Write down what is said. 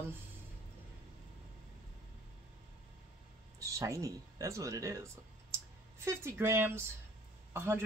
Shiny, that's what it is. 50 grams, 100.